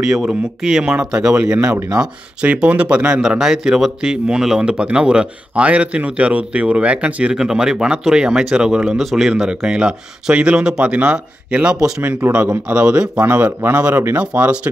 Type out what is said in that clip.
ஒரு முக்கியமான தகவல் என்ன அப்படின்னா, ஸோ இப்போ வந்து பார்த்தீங்கன்னா இந்த 2023 வந்து பார்த்தீங்கன்னா ஒரு 1161 வேக்கன்சி இருக்குன்ற மாதிரி வனத்துறை அமைச்சர் அவர்கள் வந்து சொல்லியிருந்தார், ஓகேங்களா? ஸோ இதில் வந்து பார்த்தீங்கன்னா எல்லா போஸ்ட்டுமே இன்க்ளூட் ஆகும். அதாவது வனவர் அப்படின்னா ஃபாரஸ்ட்.